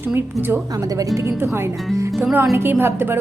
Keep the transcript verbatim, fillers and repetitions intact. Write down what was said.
অষ্টমীর পুজো আমাদের বাড়িতে কিন্তু হয় না। তোমরা অনেকেই ভাবতে পারো।